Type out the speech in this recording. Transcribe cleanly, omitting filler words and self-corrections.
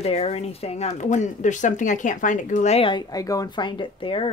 There or anything. When there's something I can't find at Goulet, I go and find it there.